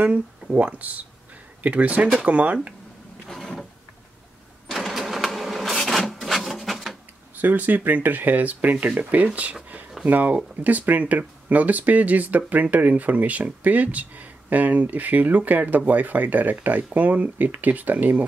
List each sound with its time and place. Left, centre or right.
0.6 s speech: right
3.3 s printer: centre
4.6 s vehicle: centre
5.9 s wood: centre
7.3 s speech: right